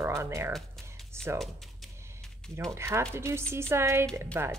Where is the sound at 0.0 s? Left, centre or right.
Right.